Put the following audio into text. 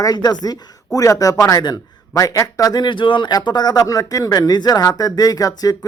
লাগাই দিতেছি, কুরিয়াতে পাঠাই দেন। ভাই একটা জিনিস যখন এত টাকাতে আপনারা কিনবেন, নিজের হাতে দেখা চেক।